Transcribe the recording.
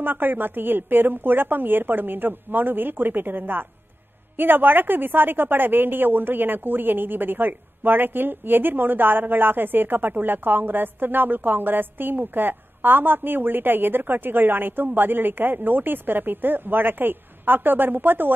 பொதுமக்கள் மத்தியில் பெரும் குழப்பம் ஏற்படும் என்றும் மனுவில் குறிப்பிட்டிருந்தார். இந்த வழக்கு விசாரிக்கப்பட வேண்டிய ஒன்று என கூறிய நீதிபதிகள் வழக்கில் எதிர் மனுதாரர்களாக சேர்க்கப்பட்டுள்ள காங்கிரஸ், திரிணாமுல் காங்கிரஸ், திமுக, ஆம் ஆத்மி உள்ளிட்ட எதிர்க்கட்சிகள் அனைத்தும் பதிலளிக்க நோட்டீஸ் பிறப்பித்து வழக்கை அக்டோபர் 31.